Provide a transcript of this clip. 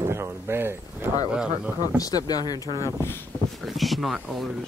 On the back. All right, well, step down here and turn around. There's snot all over this.